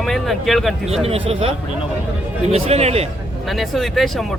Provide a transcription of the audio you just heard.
ನಾನು ಕೇಳ್ಕೊಂತೀನಿ ಸರ್. ನಿಮ್ಮ ಹೆಸರು ಸರ್? ನಿಮ್ಮ ಹೆಸರೇನು ಹೇಳಿ. ನನ್ನ ಹೆಸರು ಹಿತೇಶ್ ಅಂದ್ಬಿಟ್ಟು.